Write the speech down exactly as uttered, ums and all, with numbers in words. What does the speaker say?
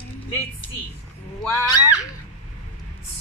Let's see. One,